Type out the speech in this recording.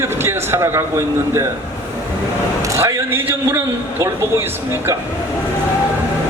어렵게 살아가고 있는데 과연 이 정부는 돌보고 있습니까?